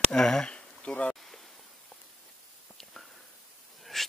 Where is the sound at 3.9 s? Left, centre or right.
Centre.